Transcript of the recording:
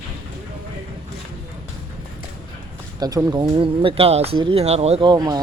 กันชนของเมกาซีรีส์500 ก็มา